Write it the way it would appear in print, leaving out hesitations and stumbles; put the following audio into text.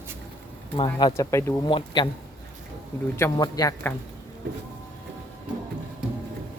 มาเราจะไปดูมดกัน ดูเจ้ามดยักษ์กัน